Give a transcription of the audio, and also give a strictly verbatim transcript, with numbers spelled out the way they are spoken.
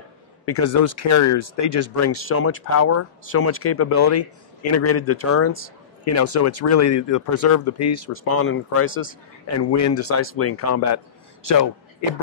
Because those carriers, they just bring so much power, so much capability, integrated deterrence, you know, so it's really to preserve the peace, respond in crisis, and win decisively in combat. So it